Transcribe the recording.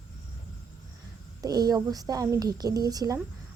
তো এই অবস্থায় আমি ঢেকে দিয়েছিলাম।